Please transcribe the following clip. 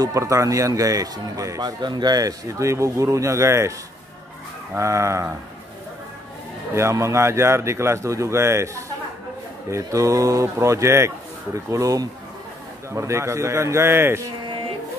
Pertanian guys, ini guys. Manfaatkan guys, itu ibu gurunya guys. Nah, yang mengajar di kelas 7 guys. Itu project kurikulum Merdeka guys.